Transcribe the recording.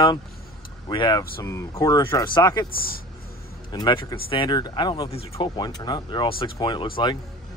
We have some 1/4 inch drive sockets in metric and standard. I don't know if these are 12 point or not. They're all 6 point, it looks like.